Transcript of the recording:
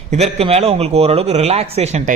இதற்கு மேலே உங்களுக்கு ஓரளவுக்கு ரிலாக்ஸேஷன் டைப்.